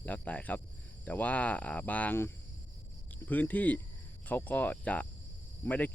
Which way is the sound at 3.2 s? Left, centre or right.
Left.